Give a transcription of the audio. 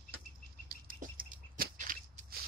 (no speech)